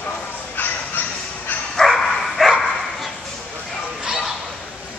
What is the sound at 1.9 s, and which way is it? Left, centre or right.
Dog, centre.